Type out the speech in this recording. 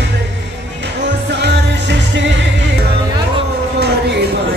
ओ सारे सृष्टि।